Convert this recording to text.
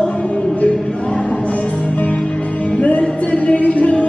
The grass. Let the